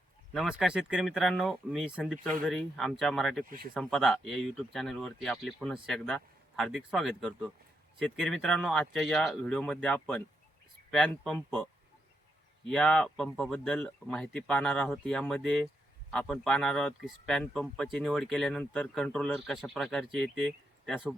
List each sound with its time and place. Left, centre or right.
0.3 s speech: centre
3.4 s speech: right
3.8 s speech: centre
12.6 s speech: centre